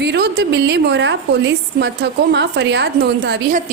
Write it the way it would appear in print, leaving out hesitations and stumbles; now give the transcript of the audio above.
વિરુદ્ધ બિલીમોરા પોલીસ મથકોમાં ફરિયાદ નોંધાવી હતી.